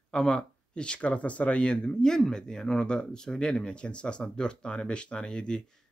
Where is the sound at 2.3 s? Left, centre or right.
Centre.